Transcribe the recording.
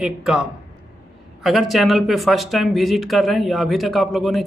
एक काम, अगर चैनल पे first time visit कर रहे हैं या अभी तक आप लोगों ने